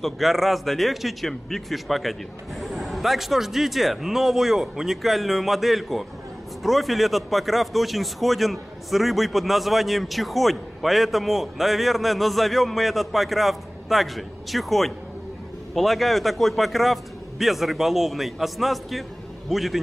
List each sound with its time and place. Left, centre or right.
0.0 s speech: centre